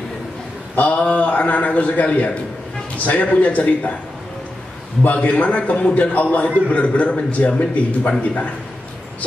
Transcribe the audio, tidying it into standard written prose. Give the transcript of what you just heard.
Anak-anakku sekalian, saya punya cerita bagaimana kemudian Allah itu benar-benar menjamin kehidupan kita.